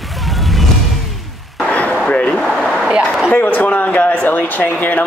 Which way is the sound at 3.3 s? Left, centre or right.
Left.